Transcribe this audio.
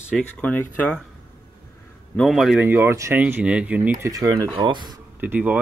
6 connector. Normally when you are changing it, you need to turn it off, the device.